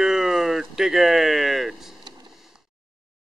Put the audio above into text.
Tickets.